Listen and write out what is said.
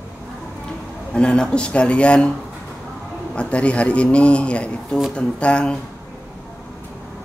Anak-anakku sekalian, materi hari ini yaitu tentang